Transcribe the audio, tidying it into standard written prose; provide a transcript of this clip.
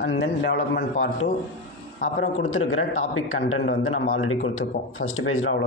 And then development part 2. அப்புறம் கொடுத்துருக்கிற topic content வந்து நம்ம ஆல்ரெடி கொடுத்துருப்போம். ஃபஸ்ட்டு பேஜில் அவ்வளோ.